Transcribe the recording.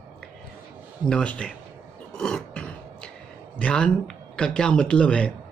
नमस्ते। ध्यान का क्या मतलब है?